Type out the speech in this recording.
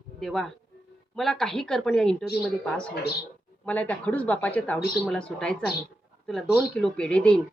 देवा, मला काही कर, पण या इंटरव्ह्यूमध्ये पास होऊ दे. मला त्या खडूस बापाच्या तावडीतून मला सुटायचं आहे. तुला 2 किलो पेढे देईन.